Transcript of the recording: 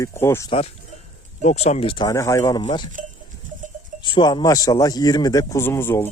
Koçlar. 91 tane hayvanım var. Şu an maşallah 20 de kuzumuz oldu.